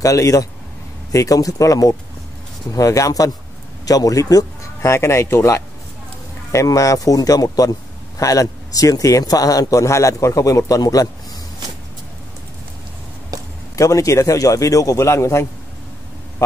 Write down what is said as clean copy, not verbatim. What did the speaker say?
Kali thôi. Thì công thức nó là 1 gam phân cho 1 lít nước, hai cái này trộn lại em phun cho một tuần 2 lần. Riêng thì em pha tuần 2 lần, còn không thì một tuần một lần. Cảm ơn anh chị đã theo dõi video của Vườn Lan Nguyễn Thanh.